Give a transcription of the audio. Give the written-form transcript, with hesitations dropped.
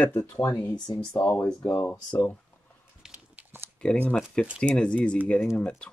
At the 20, he seems to always go. So getting him at 15 is easy. Getting him at